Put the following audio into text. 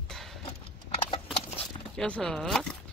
여섯.